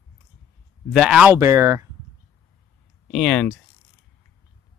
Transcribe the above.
The owlbear and